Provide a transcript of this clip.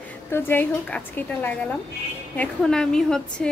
তো যাই হোক, আজকে এটা লাগালাম। এখন আমি হচ্ছে